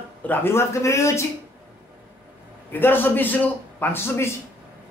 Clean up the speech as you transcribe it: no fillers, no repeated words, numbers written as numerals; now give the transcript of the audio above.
ଆବିର୍ଭାବ କେବେ ହୋଇଅଛି? 1120ରୁ 520।